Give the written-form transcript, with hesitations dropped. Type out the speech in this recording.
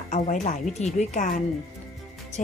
เอาไว้หลายวิธีด้วยกัน